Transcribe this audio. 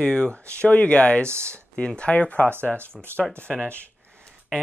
To show you guys the entire process from start to finish.